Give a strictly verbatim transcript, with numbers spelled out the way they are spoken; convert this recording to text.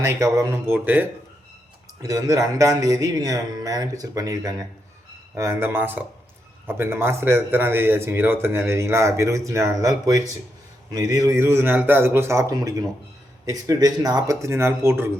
யானை கவளம்னு போட்டு இது வந்து ரெண்டாம் தேதி இவங்க மேனுஃபேக்சர் பண்ணியிருக்காங்க இந்த மாதம். அப்போ இந்த மாதத்தில் எத்தனாம் தேதி ஆச்சுங்க? இருபத்தஞ்சாம் தேதிங்களா? இப்போ இருபத்தி நாலு நாள் போயிடுச்சு. இன்னும் இரு இருபது நாள் தான், அதுக்குள்ளே சாப்பிட்டு முடிக்கணும். எக்ஸ்பைரி டேட் நாற்பத்தஞ்சு நாள் போட்டிருக்குது.